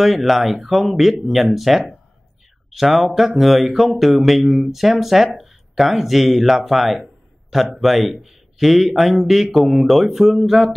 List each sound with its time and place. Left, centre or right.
0.0 s speech: centre